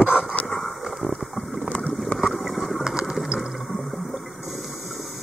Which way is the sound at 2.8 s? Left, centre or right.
Right.